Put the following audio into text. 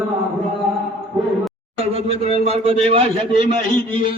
देवास्य धीमहि.